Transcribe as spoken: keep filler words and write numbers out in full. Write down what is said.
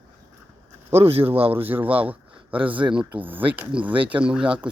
Розірвав, розірвав резину ту, витягнув якось.